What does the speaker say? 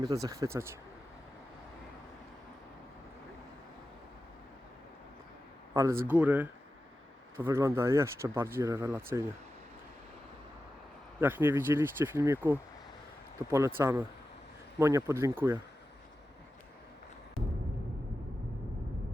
Mnie to zachwycać. Ale z góry to wygląda jeszcze bardziej rewelacyjnie. Jak nie widzieliście filmiku, to polecamy. Monia podlinkuje.